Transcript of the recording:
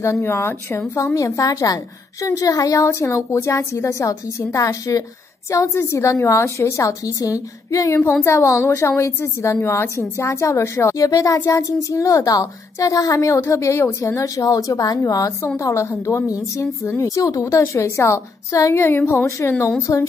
的女儿全方面发展，甚至还邀请了国家级的小提琴大师教自己的女儿学小提琴。岳云鹏在网络上为自己的女儿请家教的时候，也被大家津津乐道。在他还没有特别有钱的时候，就把女儿送到了很多明星子女就读的学校。虽然岳云鹏是农村。